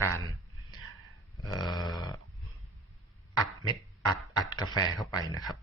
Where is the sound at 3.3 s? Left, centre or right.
Centre.